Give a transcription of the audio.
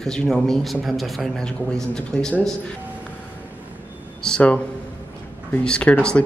Because you know me, sometimes I find magical ways into places. So, are you scared of sleeping?